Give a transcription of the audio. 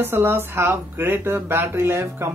DSLRs have greater battery life.